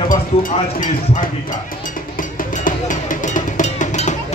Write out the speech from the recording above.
वस्तु आज के इस झांकी का।